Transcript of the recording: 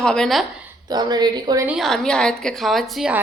হবে না, তো আমরা রেডি করে নিই। আমি আয়াতকে খাওয়াচ্ছি।